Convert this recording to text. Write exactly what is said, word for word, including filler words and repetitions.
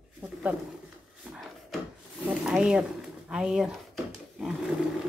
Putar buat air, air ya.